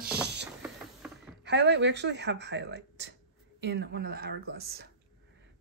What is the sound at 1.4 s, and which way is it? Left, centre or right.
A woman's voice, right.